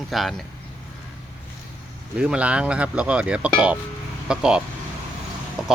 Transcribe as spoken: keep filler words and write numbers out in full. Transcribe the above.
จานเนี่ย รื้อมาล้างนะครับ แล้วก็เดี๋ยวประกอบประกอบ